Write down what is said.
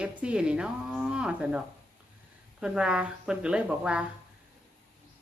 FC นี่เนาะสันดอก เพิ่นว่าเพิ่นก็เลยบอกว่า